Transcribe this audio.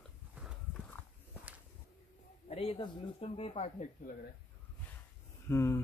अरे ये तो ब्लूस्टोन का ही पार्ट है, एक लग रहा है।